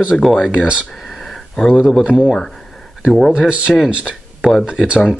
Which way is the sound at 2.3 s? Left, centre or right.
Centre.